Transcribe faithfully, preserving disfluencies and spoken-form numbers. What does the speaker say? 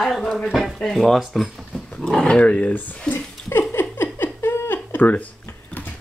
Over that thing. Lost him. There he is. Brutus.